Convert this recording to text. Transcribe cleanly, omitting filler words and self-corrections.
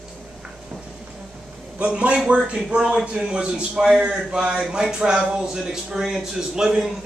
But my work in Burlington was inspired by my travels and experiences living